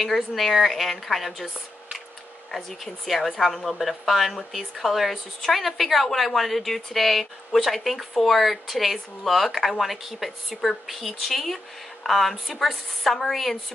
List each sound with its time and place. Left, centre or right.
0.0 s speech: centre
2.5 s speech: centre